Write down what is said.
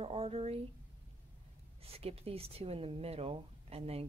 Artery, skip these two in the middle, and then